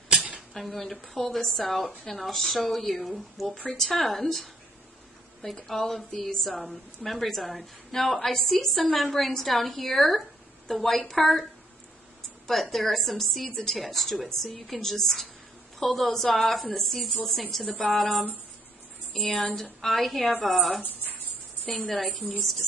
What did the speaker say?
I'm going to pull this out and I'll show you. We'll pretend like all of these membranes are on. Now I see some membranes down here, the white part, but there are some seeds attached to it. So you can just pull those off and the seeds will sink to the bottom. And I have a thing that I can use to